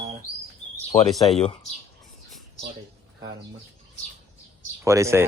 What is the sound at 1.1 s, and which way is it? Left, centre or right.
Speech, centre.